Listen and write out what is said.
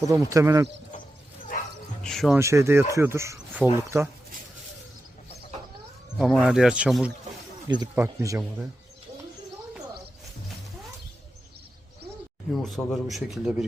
O da muhtemelen şu an şeyde yatıyordur, follukta. Ama her yer çamur, gidip bakmayacağım oraya. Yumurtaları bu şekilde.